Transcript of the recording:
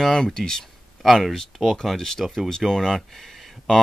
On with these, I don't know, there's all kinds of stuff that was going on.